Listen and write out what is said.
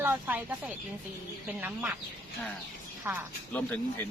เราใช้เกษตรอินทรีย์เป็นน้ำหมัก ค่ะ รวมถึงเห็น